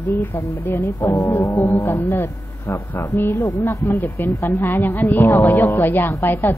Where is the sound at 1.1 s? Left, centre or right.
Left.